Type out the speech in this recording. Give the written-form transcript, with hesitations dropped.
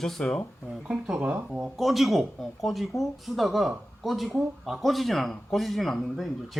보셨어요? 컴퓨터가 꺼지고 쓰다가 꺼지고, 아, 꺼지진 않아. 꺼지진 않는데 이제.